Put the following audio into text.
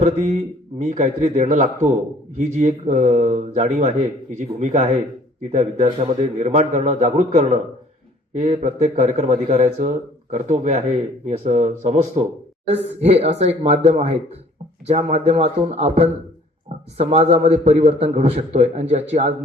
प्रती मी काहीतरी देणं लागतो, ही जी एक जाणीव आहे, ही जी भूमिका आहे, ती त्या विद्यार्थ्यामध्ये निर्माण करणं, जागृत करणं हे प्रत्येक कार्यक्रम अधिकाऱ्याचं कर्तव्य आहे, मी असं समजतो. हे असं एक माध्यम आहेत ज्या माध्यमातून आपण समाजामध्ये परिवर्तन घडू शकतोय आणि ज्याची आज.